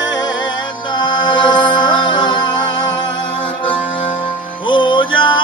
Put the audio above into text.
O.